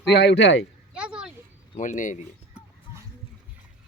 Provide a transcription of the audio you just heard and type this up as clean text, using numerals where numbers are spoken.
তুই আয়, উঠে আয়। মোবাইল নিয়ে এদিকে।